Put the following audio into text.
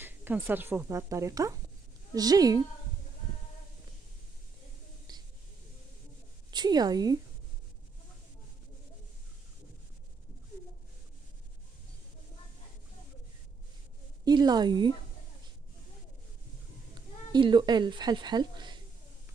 كنصرفوه بهذه الطريقة: j'ai eu، tu as eu، il a eu، il ou elle فحال فحال.